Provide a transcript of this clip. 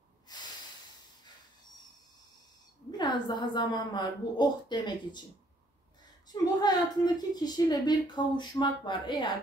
Biraz daha zaman var bu oh demek için. Şimdi bu hayatındaki kişiyle bir kavuşmak var. Eğer